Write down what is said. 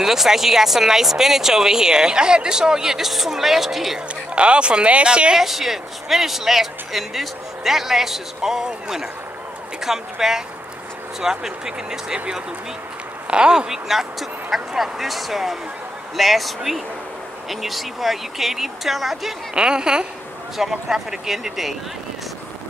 Looks like you got some nice spinach over here. I had this all year. This is from last year. Oh, from last year? Last year, spinach last, and that lasts all winter. It comes back. So I've been picking this every other week. Oh. Every week. Now I cropped this last week, and you see why you can't even tell I did it. Mm-hmm. So I'm gonna crop it again today.